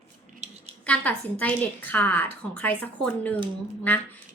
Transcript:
การตัดสินใจเด็ดขาดของใครสักคนหนึ่งนะ